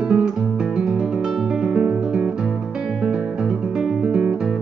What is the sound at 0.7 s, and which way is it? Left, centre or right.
Music, centre.